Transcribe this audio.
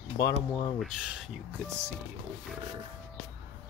Bottom one, which you could see over.